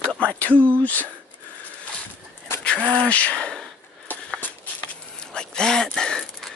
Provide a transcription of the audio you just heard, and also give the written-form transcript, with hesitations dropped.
Got my twos in the trash like that.